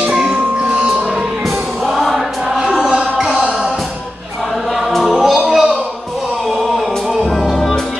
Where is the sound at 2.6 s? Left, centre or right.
Centre.